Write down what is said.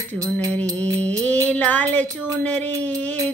चुनरी, लाल चुनरी।